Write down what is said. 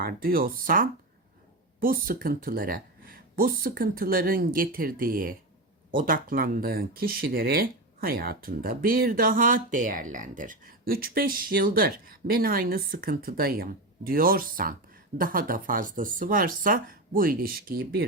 Diyorsan bu sıkıntıları, bu sıkıntıların getirdiği odaklandığın kişileri hayatında bir daha değerlendir. 3-5 yıldır ben aynı sıkıntıdayım diyorsan, daha da fazlası varsa bu ilişkiyi bir